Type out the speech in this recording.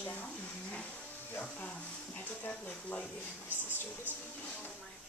Down? Okay. Yeah. I did that like lightly on my sister this weekend.